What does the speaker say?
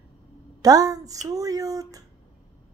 Танцуют.